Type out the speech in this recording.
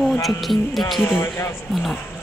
を除菌できるもの。